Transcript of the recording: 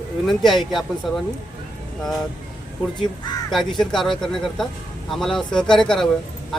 विनंती आहे की आपण सर्वांनी पुढची कायदेशीर कारवाई करण्याकरता आम्हाला सहकार्य करावं.